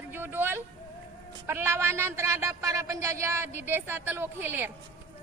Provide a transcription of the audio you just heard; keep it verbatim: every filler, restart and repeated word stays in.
Berjudul Perlawanan Terhadap Para Penjajah di Desa Teluk Hilir.